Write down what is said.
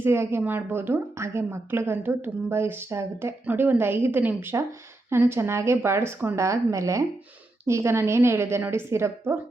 ಈಸಿಯಾಗಿ ಮಾಡ್ಬೋದು, ಹಾಗೆ ಮಕ್ಳಿಗಂತೂ ತುಂಬ ಇಷ್ಟ ಆಗುತ್ತೆ. ನೋಡಿ, ಒಂದು 5 ನಿಮಿಷ ನಾನು ಚೆನ್ನಾಗೇ ಬಾಡಿಸ್ಕೊಂಡಾದಮೇಲೆ ಈಗ ನಾನು ಏನು ಹೇಳಿದೆ ನೋಡಿ, ಸಿರಪ್ಪು.